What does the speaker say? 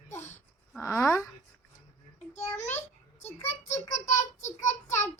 आ? चिकट चिकट चिकट.